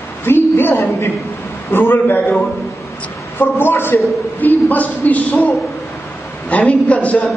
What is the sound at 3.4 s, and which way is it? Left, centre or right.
A man's voice, left.